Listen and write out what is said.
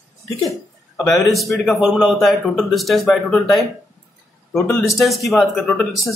ठीक है, अब एवरेज स्पीड का फॉर्मूला होता है total distance by total time. Total distance की बात करें, टोटल डिस्टेंस।